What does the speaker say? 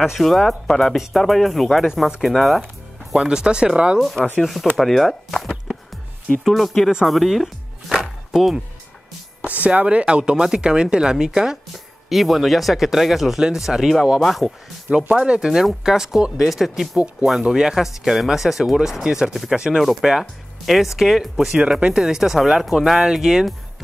La ciudad, para visitar varios lugares más que nada, cuando está cerrado, así en su totalidad, y tú lo quieres abrir, ¡pum! Se abre automáticamente la mica y bueno, ya sea que traigas los lentes arriba o abajo. Lo padre de tener un casco de este tipo cuando viajas, y que además sea seguro, es que tiene certificación europea, es que pues si de repente necesitas hablar con alguien,